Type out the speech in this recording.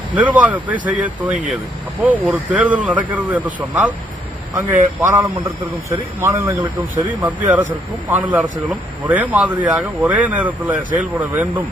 நிர்வாகத்தை செய்ய துவங்கியது. அப்போ ஒரு தேர்தல் நடக்கிறது என்று சொன்னால் அங்கே பாராளுமன்றத்திற்கும் சரி, மாநிலங்களுக்கும் சரி, மத்திய அரசிற்கும் மாநில அரசுகளும் ஒரே மாதிரியாக ஒரே நேரத்தில் செயல்பட வேண்டும்.